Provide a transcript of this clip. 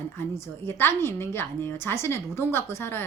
아니죠. 이게 땅이 있는 게 아니에요. 자신의 노동 갖고 살아야.